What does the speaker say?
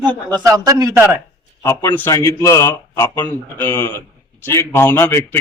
असा आमचा निर्धार आहे. आपण सांगितलं, आपण जी एक भावना व्यक्त.